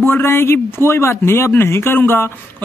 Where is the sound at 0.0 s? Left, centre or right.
Left.